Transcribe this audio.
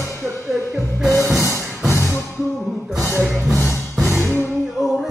カタカタパソコン叩き急に俺。